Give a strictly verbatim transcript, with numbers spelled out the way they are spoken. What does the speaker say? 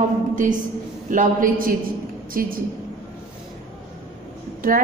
Of this lovely cheesy cheesy. Try.